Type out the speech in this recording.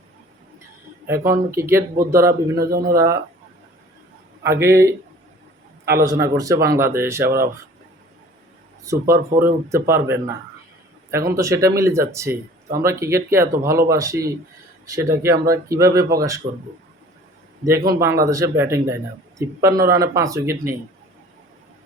এখন ক্রিকেট বোদ্ধারা বিভিন্ন জনেরা আগে আলোচনা করছে বাংলাদেশ আবার সুপার ফোরে উঠতে পারবে না। এখন তো সেটা মিলে যাচ্ছে। তো আমরা ক্রিকেটকে এত ভালোবাসি, সেটাকে আমরা কিভাবে প্রকাশ করব। দেখুন বাংলাদেশের batting line up, 53 রানে 5 উইকেট নেই।